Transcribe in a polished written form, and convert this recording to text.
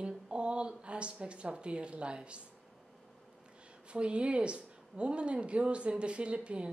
In all aspects of their lives. For years, women and girls in the Philippines.